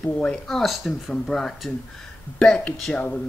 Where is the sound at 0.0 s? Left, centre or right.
Centre.